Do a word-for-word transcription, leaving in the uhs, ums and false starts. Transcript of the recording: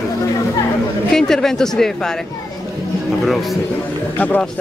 Che intervento si deve fare? La prostata. La prostata.